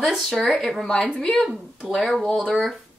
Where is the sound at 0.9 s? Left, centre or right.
Left.